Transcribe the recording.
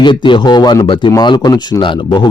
యెహోవాను బతిమాలు కొనుచున్నాను. బహు.